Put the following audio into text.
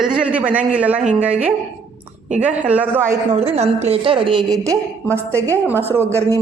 ಜಲ್ದಿ ಜಲ್ದಿ ಬನ್ನಂಗಿಲ್ಲಲ್ಲ, ಹಿಂಗಾಗಿ ಈಗ ಎಲ್ಲರದು ಆಯ್ತು ನೋಡ್ರಿ. ನನ್ನ ಪ್ಲೇಟ ರೆಡಿ ಆಗೈತಿ. ಮಸ್ತಾಗಿ ಮೊಸರು ಒಗ್ಗರಣೆ.